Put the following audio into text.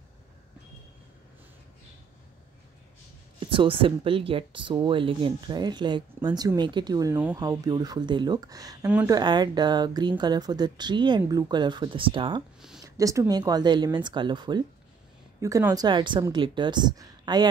It's so simple yet so elegant, right? Like once you make it, you will know how beautiful they look. I'm going to add green color for the tree and blue color for the star, just to make all the elements colorful. You can also add some glitters. I